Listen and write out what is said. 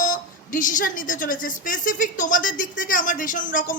Decision নিতে চলেছে। Specific তোমাদের দিক থেকে আমার ভীষণ রকম।